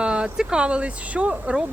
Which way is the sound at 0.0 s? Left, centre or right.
Centre.